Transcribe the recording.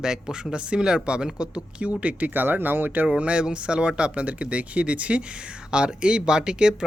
Back পোর্শনটা similar পাবেন। কত কিউট একটি কালার। নাও এটার ওড়না এবং সালোয়ারটা আপনাদেরকে দেখিয়ে দিচ্ছি। আর এই বাটিকের